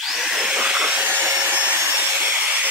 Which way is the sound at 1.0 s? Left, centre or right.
Right.